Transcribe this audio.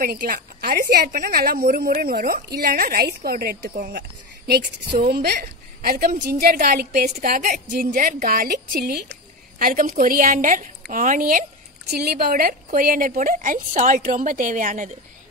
பண்ணிக்கலாம். அரிசி ஆட் பண்ணால் நல்லா மொறுமொறுன்னு வரும். இல்லைன்னா ரைஸ் பவுடர் எடுத்துக்கோங்க. நெக்ஸ்ட் சோம்பு, அதுக்கப்புறம் ginger garlic பேஸ்ட்டுக்காக ginger garlic chilli, அதுக்கப்புறம் coriander, onion, chilli powder, coriander powder and salt ரொம்ப தேவையானது.